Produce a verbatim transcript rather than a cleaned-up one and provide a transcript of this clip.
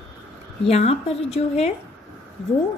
यहाँ पर जो है वो।